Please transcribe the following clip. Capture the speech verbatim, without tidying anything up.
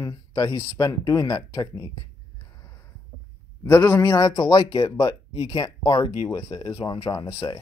that he's spent doing that technique. That doesn't mean I have to like it, but you can't argue with it, is what I'm trying to say.